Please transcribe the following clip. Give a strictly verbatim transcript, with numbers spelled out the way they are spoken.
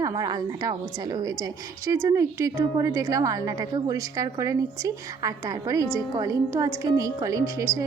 আমার আলনাটা অগোছালো হয়ে যায়। সেই জন্য একটু একটু করে দেখলাম আলনাটাকেও পরিষ্কার করে নিচ্ছি। আর তারপরে এই যে কলিন তো আজকে নেই, কলিন শেষ হয়ে।